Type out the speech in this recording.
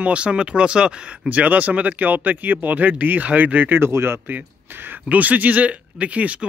मौसम में थोड़ा सा ज़्यादा समय तक क्या होता है कि ये पौधे डिहाइड्रेटेड हो जाते हैं। दूसरी चीज़ है, देखिए इसको